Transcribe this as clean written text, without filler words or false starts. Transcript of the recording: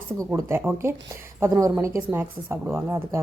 கொடுத்தேன். ஓகே, 11 மணிக்கு ஸ்நாக்ஸ் சாப்பிடுவாங்க, அதுக்காக.